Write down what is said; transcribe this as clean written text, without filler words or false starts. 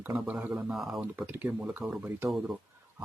ಅಂಕಣ ಬರಹಗಳನ್ನು ಆ ಒಂದು ಪತ್ರಿಕೆಯ ಮೂಲಕ ಅವರು ಬರೀತಾ ಹೋದರು.